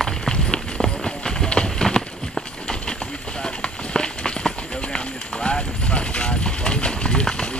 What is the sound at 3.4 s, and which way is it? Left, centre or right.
Run, left.